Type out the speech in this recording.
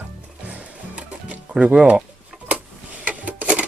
그리고요.